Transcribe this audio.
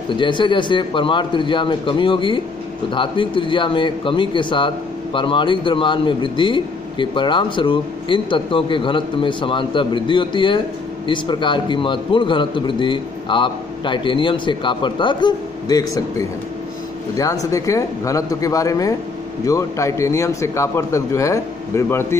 तो जैसे जैसे परमाणु त्रिज्या में कमी होगी तो धात्विक त्रिज्या में कमी के साथ परमाणुक द्रव्यमान में वृद्धि के परिणाम स्वरूप इन तत्वों के घनत्व में समानता वृद्धि होती है। इस प्रकार की महत्वपूर्ण घनत्व वृद्धि आप टाइटेनियम से कॉपर तक देख सकते हैं। तो ध्यान से देखें घनत्व के बारे में, जो टाइटेनियम से कॉपर तक जो है बढ़ती।